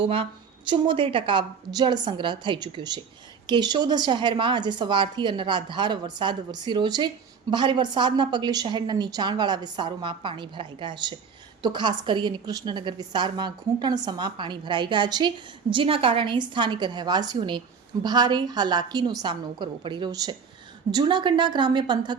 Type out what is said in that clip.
74% જળ સંગ્રહ થઈ ચૂક્યો છે. કેશોદ શહેરમાં આજે સવારથી અનરાધાર વરસાદ વરસી રહ્યો છે. ભારે વરસાદના પગલે શહેરના નીચાણવાળા વિસ્તારોમાં પાણી ભરાઈ ગયા છે, તો ખાસ કરી અને કૃષ્ણનગર વિસ્તારમાં ઘૂંટણસમા પાણી ભરાઈ ગયા છે, જેના કારણે સ્થાનિક રહેવાસીઓને ભારે હાલાકીનો સામનો કરવો પડી રહ્યો છે. જૂનાગઢના ગ્રામ્ય પંથક.